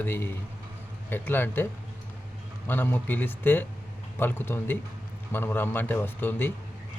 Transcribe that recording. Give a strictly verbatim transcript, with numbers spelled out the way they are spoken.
అది ఎట్లా అంటే మనము పిలిస్తే పలుకుతుంది, మనం రమ్మంటే వస్తుంది.